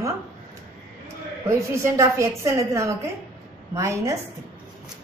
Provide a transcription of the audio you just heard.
Coefficient of X என்னது நமக்கு? -3.